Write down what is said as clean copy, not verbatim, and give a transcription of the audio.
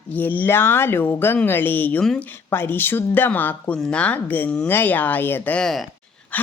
എല്ലാ ലോകങ്ങളെയും പരിശുദ്ധമാക്കുന്ന ഗംഗയായത്.